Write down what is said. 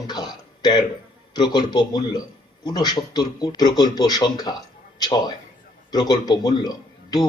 সংখ্যা 13, প্রকল্প মূল্য 69 কোটি। প্রকল্প সংখ্যা 6, প্রকল্প মূল্য 2।